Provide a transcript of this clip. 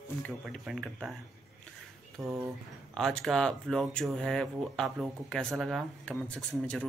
उनके ऊपर डिपेंड करता है। तो आज का व्लॉग जो है वो आप लोगों को कैसा लगा कमेंट सेक्शन में ज़रूर।